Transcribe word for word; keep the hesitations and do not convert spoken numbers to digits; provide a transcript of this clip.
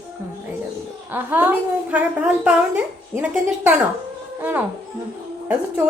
I love you. ആഹാ. ভাল পাওঁ যে, നിനക്കെന്നെ ഇഷ്ടമാണോ? ആണോ? അത്.